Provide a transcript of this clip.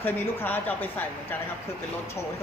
เคยมีลูกค้าจะเอาไปใส่เหมือนกันนะครับ คือเป็นรถโชว์ที่